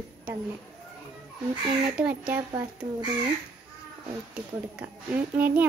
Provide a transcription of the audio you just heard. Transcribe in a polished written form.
അങ്ങനെ. എന്നിട്ട് മറ്റേ ഭാഗത്തും കൂടി ഒന്ന് ഒട്ടി കൊടുക്കാം. എന്നിട്ട്.